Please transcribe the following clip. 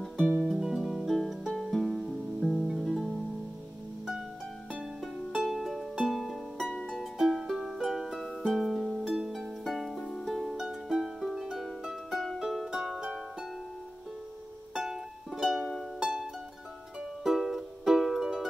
(no speech)